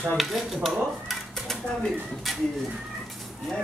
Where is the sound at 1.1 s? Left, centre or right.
Centre.